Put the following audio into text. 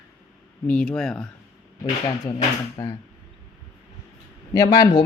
มีด้วยเหรอ บริการส่วนกลางต่างๆ เนี่ยบ้านผม